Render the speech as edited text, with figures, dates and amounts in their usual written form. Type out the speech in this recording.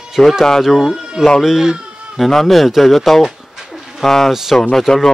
Tsuav cas yus laus li nim no nej ces yuav tau xyaum nrog cov hluas.